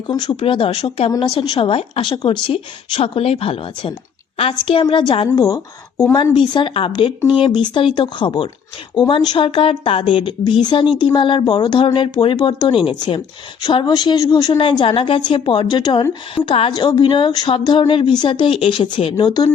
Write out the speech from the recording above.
সুপ্রিয় দর্শক, কেমন আছেন সবাই? আশা করছি সকলেই ভালো আছেন। আজকে আমরা জানব ওমান ভিসার আপডেট নিয়ে বিস্তারিত খবর। ওমান সরকার তাদের ভিসা নীতিমালার বড় ধরনের পরিবর্তন এনেছে। সর্বশেষ ঘোষণায় জানা গেছে, পর্যটন, কাজ ও বিনিয়োগ সব ধরনের ভিসাতেই এসেছে নতুন।